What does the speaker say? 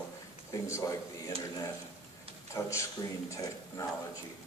Things like the internet, touchscreen technology.